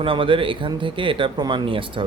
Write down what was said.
আমাদের এখান থেকে এটা প্রমাণ নিয়ে আসতে হবে।